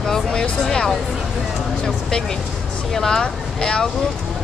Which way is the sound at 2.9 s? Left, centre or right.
Centre.